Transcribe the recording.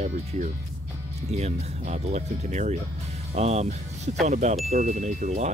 Average here in the Lexington area. Sits on about a third of an acre lot.